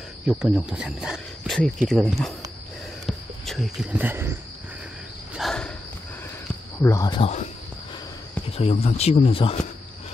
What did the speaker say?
6분 정도 됩니다. 초입길이거든요. 초입길인데, 자, 올라가서 계속 영상 찍으면서.